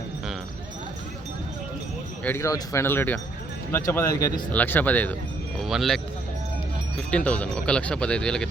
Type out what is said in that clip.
ఏడికి రావచ్చు ఫైనల్ రేట్గా? 1,15,000కి అయితే. 1,15,000, 1,15,000, 1,15,000కి.